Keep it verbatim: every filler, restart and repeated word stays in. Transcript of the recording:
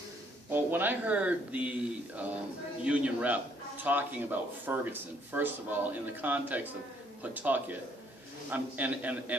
Well, when I heard the um, union rep talking about Ferguson, first of all, in the context of Pawtucket, I'm, and, and, and.